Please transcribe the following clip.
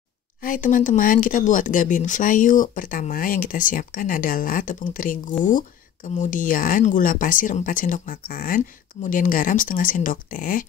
Hai teman-teman, kita buat gabin fly yuk. Pertama yang kita siapkan adalah tepung terigu, kemudian gula pasir 4 sendok makan, kemudian garam setengah sendok teh.